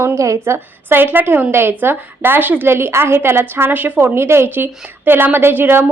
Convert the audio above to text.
घ्यायचं, साईडला ठेवून द्यायचं. डाळ शिजलेली आहे, त्याला छान अशी फोडणी द्यायची. तेलामध्ये जिरं,